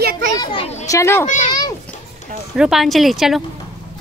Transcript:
चलो रूपांजलि चलो।